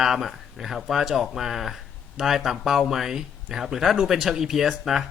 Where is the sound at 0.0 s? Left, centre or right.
Centre.